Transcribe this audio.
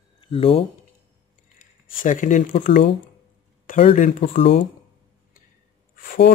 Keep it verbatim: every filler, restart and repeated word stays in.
Low, second input low, third input low, fourth.